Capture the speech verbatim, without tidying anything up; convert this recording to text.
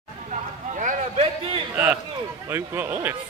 יאללה, בטי! אה, רואים כבר, אוי, יפה.